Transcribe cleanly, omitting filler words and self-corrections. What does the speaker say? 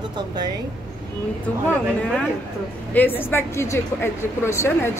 Também. Olha, Muito bom, né? Bonito. Esses daqui de crochê, né?